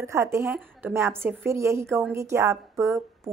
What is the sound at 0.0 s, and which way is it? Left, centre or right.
A woman's voice, centre.